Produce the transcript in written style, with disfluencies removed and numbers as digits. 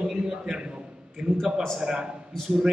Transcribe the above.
Dominio eterno que nunca pasará y su